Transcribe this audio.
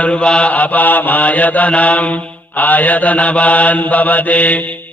वा अपामायतनम् आयतनवान् भवति।